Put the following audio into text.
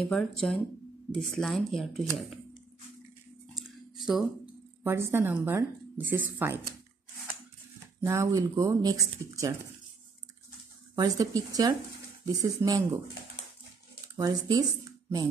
Never join this line here to here. So what is the number? This is 5. Now we'll go next picture. What is the picture? This is mango. What is this? Mango.